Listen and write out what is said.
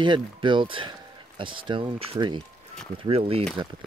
He had built a stone tree with real leaves up at the